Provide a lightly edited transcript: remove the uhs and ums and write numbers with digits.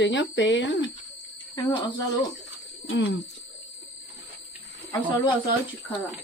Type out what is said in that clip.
Nhớ bé á. Em ở sao luôn. Ừ. Ở sao luôn, ở sao chỉ khờ.